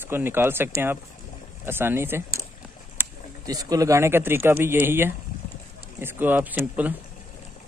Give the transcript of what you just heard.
इसको निकाल सकते हैं आप आसानी से। तो इसको लगाने का तरीका भी यही है, इसको आप सिंपल।